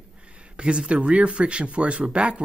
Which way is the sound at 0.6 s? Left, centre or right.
Right.